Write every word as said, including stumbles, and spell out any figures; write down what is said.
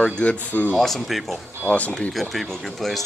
Good food. Awesome people. Awesome people. Good people. Good place.